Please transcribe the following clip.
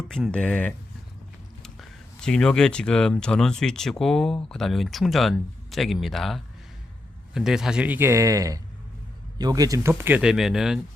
인데 지금 요게 지금 전원 스위치고 그 다음에 여긴 충전 잭입니다. 근데 사실 이게 요게 지금 덮게 되면은